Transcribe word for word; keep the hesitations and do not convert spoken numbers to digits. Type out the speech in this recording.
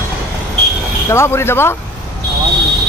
दबा पूरी दबा।